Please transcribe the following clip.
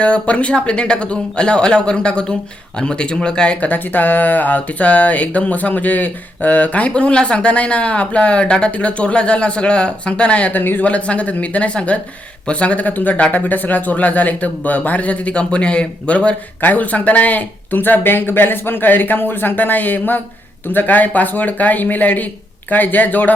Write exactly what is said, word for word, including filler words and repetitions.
Permission आपले देऊन टाकतो, अलाव अलाव करून टाकतो. आणि मग त्याच्यामुळं काय कदाचित अ, तिचा एकदम असा म्हणजे अ, काही पण होईल ना, सांगता नाही ना. आपला डाटा तिकडं चोरला जाल ना सगळा, सांगता नाही. आता न्यूजवाला तर सांगत आहेत, मी तर नाही सांगत, पण सांगत का तुमचा डाटा बिटा सगळा चोरला जाल. एक तर ब- बाहेर जाते ती कंपनी आहे, बरोबर? काय होईल सांगता नाही. तुमचा बँक बॅलन्स पण काय रिकामा होईल सांगता नाही. मग तुमचा काय पासवर्ड, काय email I D, काय ज्या जेवढा.